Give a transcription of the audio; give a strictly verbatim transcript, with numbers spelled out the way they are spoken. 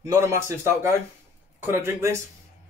Not a massive stout guy. Could I drink this?